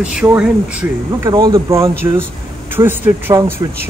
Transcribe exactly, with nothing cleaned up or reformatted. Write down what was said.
Shohin tree. Look at all the branches, twisted trunks with